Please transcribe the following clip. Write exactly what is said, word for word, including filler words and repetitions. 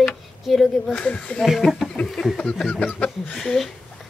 Quiero que pase el frío. Sí.